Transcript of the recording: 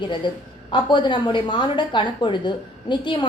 அப்போது நம்முடைய மானுட கணப்பொழுது நித்தியமான.